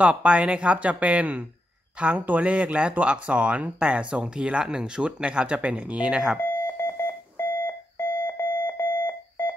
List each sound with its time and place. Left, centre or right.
0.0 s speech: right
6.8 s beep: left
8.4 s alarm: left